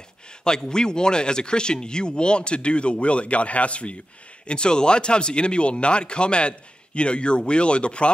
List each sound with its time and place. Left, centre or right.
0.6 s speech: left
4.5 s speech: left